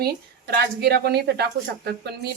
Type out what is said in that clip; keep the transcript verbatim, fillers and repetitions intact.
राजगिरा पण इथं टाकू शकतात, पण मी.